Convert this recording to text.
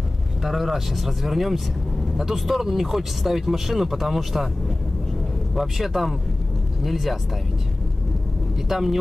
Второй раз сейчас развернемся. На ту сторону не хочется ставить машину, потому что вообще там нельзя ставить. И там не